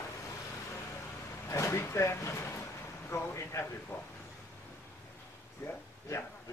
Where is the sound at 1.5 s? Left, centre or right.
Left.